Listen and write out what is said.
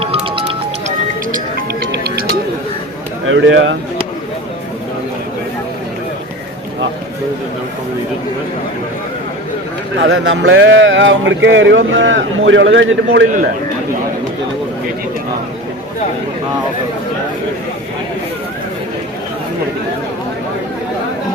എവിടെയാ? അതെ, നമ്മള് അങ്ങോട്ട് കേറി വന്ന് മൂരിയോള് കഴിഞ്ഞിട്ട് മുകളിലല്ലേ? ആ, ഓക്കെ.